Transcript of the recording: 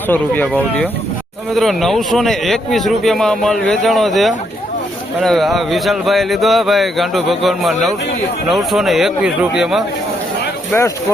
100 રૂપિયા ભાવ થયો. તો મિત્રો, 921 રૂપિયામાં આ માલ વેચાણો છે અને આ વિશાલભાઈ લીધો ભાઈ ગાંડુ ભગવાનમાં 921 રૂપિયામાં. બેસ્ટ.